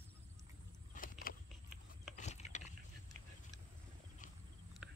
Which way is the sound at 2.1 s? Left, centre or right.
Centre.